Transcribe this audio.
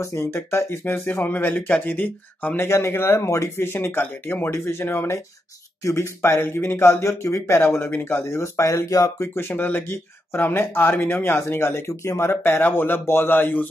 बस यहीं तक था। इसमें सिर्फ हमें वैल्यू क्या चाहिए थी, हमने क्या निकाला है, मॉडिफिकेशन निकाली है, ठीक है। मॉडिफिकेशन में हमने क्यूबिक स्पाइरल की भी निकाल दी और क्यूबिक पैराबोला भी निकाल दी। देखो स्पाइरल की आपको इक्वेशन पता लगी और हमने are minimum यहाँ से निकाले क्योंकि हमारा पैराबोला बहुत ज्यादा यूज।